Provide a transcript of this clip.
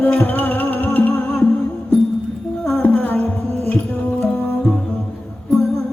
ลาน ไหว้พี่น้อง ไหว้